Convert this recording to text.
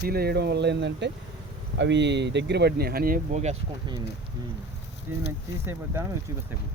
Seal వేయడం వల్ల ఏంటంటే అవి దగ్గర పడినాయి, హనీ బోగేసుకుంటున్నాయి. దీన్ని మేము తీసే విధానం మీకు చూపిస్తాయి ఇప్పుడు.